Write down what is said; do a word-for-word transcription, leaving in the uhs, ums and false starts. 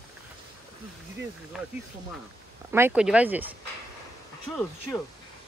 Тут деревья называют, их сломаю. Майку одевай здесь. Че, зачем?